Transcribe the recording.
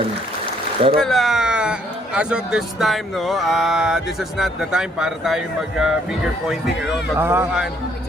Pero Well, as of this time, no, this is not the time para tayo mag finger pointing, ano, magturuan.